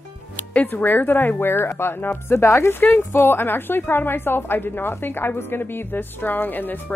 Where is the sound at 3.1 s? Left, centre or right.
Left.